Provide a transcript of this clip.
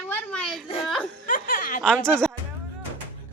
आमचं झाल्यावर.